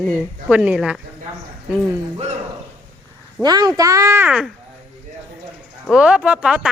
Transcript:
นี่เพิ่นนี่ล่ะ ยังจ้า โอ้พ่อเป๋าต